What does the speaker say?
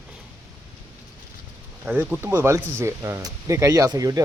அது குத்தும்போது வலிச்சிச்சு, அப்படியே கையை அசைக்கி விட்டு.